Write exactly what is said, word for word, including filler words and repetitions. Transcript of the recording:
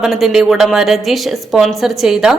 സ്ഥാപനത്തിന്റെ ഉടമ രജീഷ് സ്പോൺസർ ചെയ്ത.